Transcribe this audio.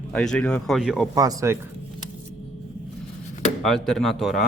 A jeżeli chodzi o pasek alternatora,